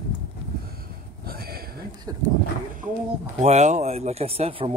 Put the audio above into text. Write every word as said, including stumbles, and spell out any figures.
I said about a gold mine. Well, I, like I said, from.